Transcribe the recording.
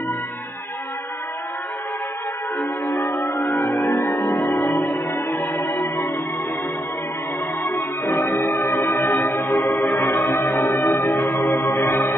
(no speech)